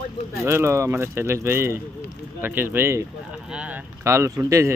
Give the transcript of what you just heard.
જોઈ લો, અમારે શૈલેષભાઈ, રાકેશભાઈ કાલ સુંટે છે.